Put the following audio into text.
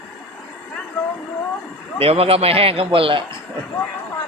นั่งลงลุง เดี๋ยวมันก็มาแห้งข้างบนแหละ ลุงมาถอด